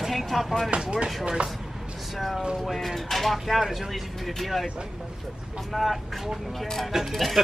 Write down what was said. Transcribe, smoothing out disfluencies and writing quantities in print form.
Tank top on and board shorts, so when I walked out, it was really easy for me to be like, I'm not holding carrying nothing.